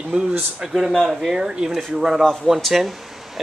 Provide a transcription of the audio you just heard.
It moves a good amount of air, even if you run it off 110.